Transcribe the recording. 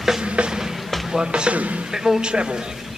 1, 2. Bit more treble.